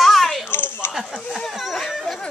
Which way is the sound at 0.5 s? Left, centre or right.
Left.